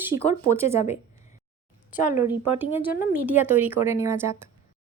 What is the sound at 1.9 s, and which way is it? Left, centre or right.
Speech, left.